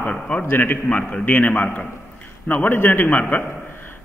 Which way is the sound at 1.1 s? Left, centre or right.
Left.